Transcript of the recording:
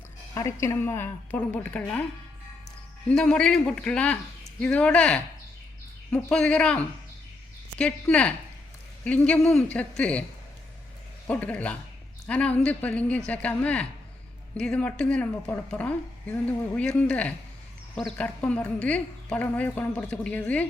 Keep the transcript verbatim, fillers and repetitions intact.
அரைச்சி நம்ம போடும் போட்டுக்கலாம். இந்த முறையிலையும் போட்டுக்கலாம். இதோட முப்பது கிராம் கெட்டின லிங்கமும் சேர்த்து போட்டுக்கலாம். ஆனால் வந்து இப்போ லிங்கம் சேர்க்காம இது மட்டும்தான் நம்ம போட போகிறோம். இது வந்து ஒரு உயர்ந்த ஒரு கற்ப மருந்து, பல நோயை குணப்படுத்தக்கூடியது.